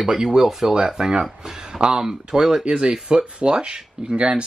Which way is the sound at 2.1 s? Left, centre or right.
Centre.